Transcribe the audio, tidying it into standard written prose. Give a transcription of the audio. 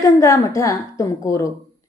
Siddaganga Math, Tumakuru.